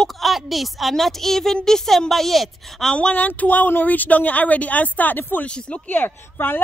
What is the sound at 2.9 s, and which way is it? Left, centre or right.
Speech, centre.